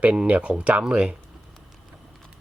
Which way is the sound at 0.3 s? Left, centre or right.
Right.